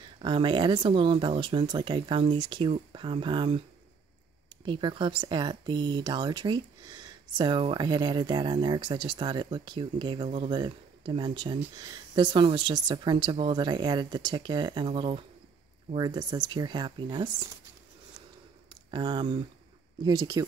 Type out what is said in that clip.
I added some little embellishments, like I found these cute pom-pom paper clips at the Dollar Tree. So I had added that on there because I just thought it looked cute and gave a little bit of dimension. This one was just a printable that I added the ticket and a little word that says pure happiness. Here's a cute